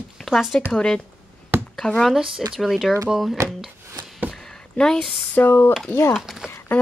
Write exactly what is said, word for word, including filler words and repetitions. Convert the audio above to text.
Plastic coated cover on this. It's really durable and nice. So yeah. And